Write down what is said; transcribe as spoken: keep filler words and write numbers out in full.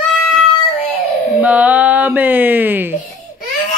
Mommy.